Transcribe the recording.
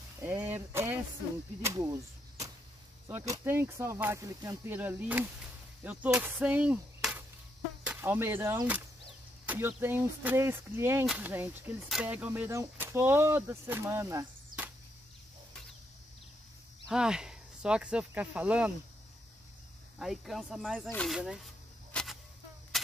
É sim, perigoso. Só que eu tenho que salvar aquele canteiro ali. Eu tô sem almeirão. E eu tenho uns 3 clientes, gente, que eles pegam almeirão toda semana. Ai, só que se eu ficar falando, aí cansa mais ainda, né?